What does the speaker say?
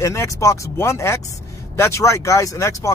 An Xbox One X. That's right, guys, an Xbox.